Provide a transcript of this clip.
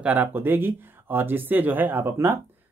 सरकार आपको देगी और जिससे जो है आप अपना